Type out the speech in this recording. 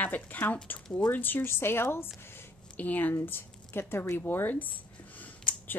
Have it count towards your sales and get the rewards.